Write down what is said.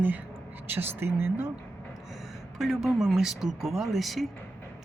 Частини, ну, по-любому ми спілкувалися.